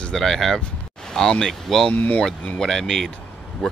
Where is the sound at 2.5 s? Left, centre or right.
Centre.